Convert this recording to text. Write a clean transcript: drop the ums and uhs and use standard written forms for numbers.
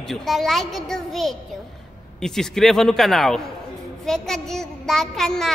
Dá like do vídeo. E se inscreva no canal. Fica da canal.